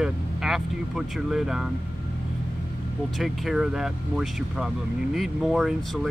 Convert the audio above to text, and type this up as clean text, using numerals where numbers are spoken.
After you put your lid on, will take care of that moisture problem. You need more insulation.